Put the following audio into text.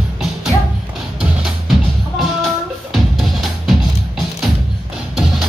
Yeah. Come on.